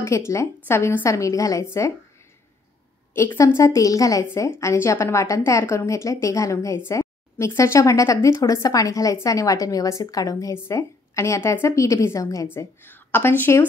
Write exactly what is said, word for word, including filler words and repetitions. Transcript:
घेतलंय, चवीनुसार मीठ घालायचंय, एक चमचा तेल घालायचंय आणि जे आपण वाटण तयार करून घेतलंय ते घालून घ्यायचंय. मिक्सरच्या भांड्यात अगदी थोडंसं पाणी घालायचं आणि वाटण व्यवस्थित काढून घ्यायचंय आणि आता याचं पीठ भिजवून घ्यायचंय. आपण शेव.